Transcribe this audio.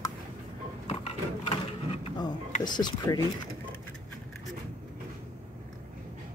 Oh, this is pretty.